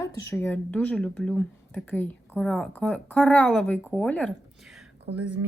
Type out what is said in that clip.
Знаєте, що я дуже люблю такий кораловий колір, коли